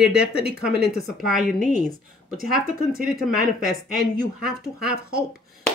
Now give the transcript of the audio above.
They're definitely coming in to supply your needs, but you have to continue to manifest and you have to have hope.